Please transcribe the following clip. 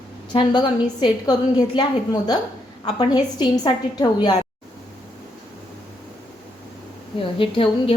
छान बघा, मी सेट करून घेतले आहेत मोदक. आपण हे स्टीमसाठी ठेवूया. हे ठेवून घेऊ.